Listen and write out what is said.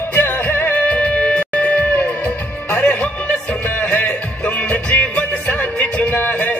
क्या है? अरे हमने सुना है तुमने जीवन साथी चुना है।